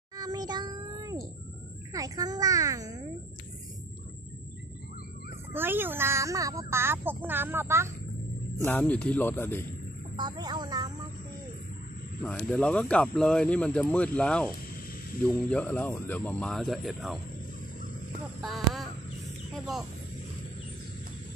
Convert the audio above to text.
ไม่ได้ ถ่ายข้างหลัง เฮ้ยหิวน้ำอ่ะป๊าป๊าพกน้ำมาปะ น้ำอยู่ที่รถอะดิ ป๊าป๊าไปเอาน้ำมาสิ ไหนเดี๋ยวเราก็กลับเลยนี่มันจะมืดแล้ว ยุงเยอะแล้ว เดี๋ยวมาม้าจะเอ็ดเอา ป๊าป๊าให้บอก